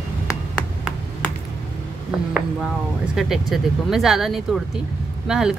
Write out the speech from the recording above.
वाह, इसका टेक्सचर देखो। मैं ज़्यादा नहीं तोड़ती, मैं हल्का।